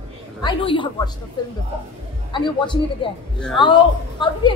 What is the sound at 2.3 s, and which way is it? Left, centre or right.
A woman's voice, centre.